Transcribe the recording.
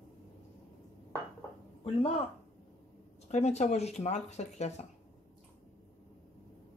والماء تقريبا تا هو جوج المعالق حتى 3.